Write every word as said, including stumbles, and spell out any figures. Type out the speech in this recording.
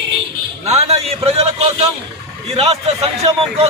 నాన్న ఈ ప్రజల కోసం, ఈ రాష్ట్ర సంక్షేమం కోసం.